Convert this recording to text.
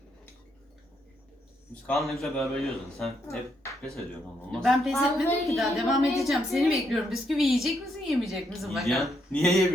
Biz Kaan'la güzel beraber yiyoruz. Sen hep pes ediyorsun ama olmaz. Ben pes etmedim ki, daha devam edeceğim. Seni bekliyorum. Bisküvi yiyecek misin, yemeyecek misin bakalım. Yiyeceğim. Niye yemiyorsun?